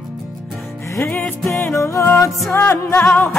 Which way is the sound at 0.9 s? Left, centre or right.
Centre.